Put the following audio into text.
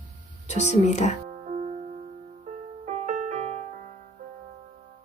좋습니다.